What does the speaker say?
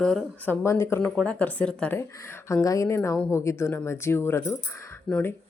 ಸಂಬಂಧಿಕರನ್ನು ಕೂಡ ಕರೆಸಿರ್ತಾರೆ. ಹಾಗಾಗಿನೇ ನಾವು ಹೋಗಿದ್ದು ನಮ್ಮ ಅಜ್ಜಿ ಊರದು ನೋಡಿ.